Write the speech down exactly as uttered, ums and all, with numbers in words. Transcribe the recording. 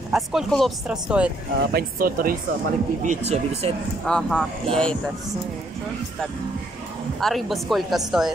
А сколько лобстера стоит? пятьсот триста маленький beach, пятьдесят. Ага, я это сниму. Так. А рыба сколько стоит?